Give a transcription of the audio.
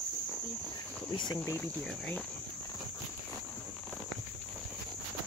But we sing Baby Deer, right?